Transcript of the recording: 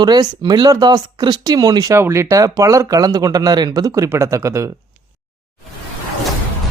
Suresh, மில்லர்தாஸ், Christie Monisha உள்ளிட்ட பலர் கலந்து கொண்டனர் என்பது குறிப்பிடத்தக்கது.